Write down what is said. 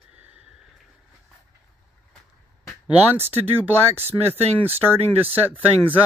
Wants to do blacksmithing, starting to set things